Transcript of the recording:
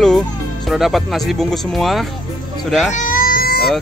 Halo, sudah dapat nasi bungkus semua? Sudah?